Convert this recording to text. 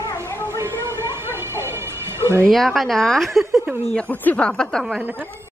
Maiyak ka na. Umiyak mo si Papa, tama na.